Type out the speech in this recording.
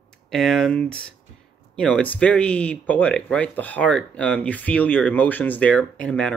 And, you know, it's very poetic, right? The heart, you feel your emotions there in a manner.